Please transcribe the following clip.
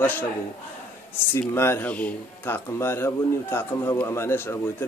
ڕەش هەبوو، سیمار هەبوو، تاقمار هەبوو، نیو تاقم هەبوو، ئەمانەش هەبوو. ئیتر.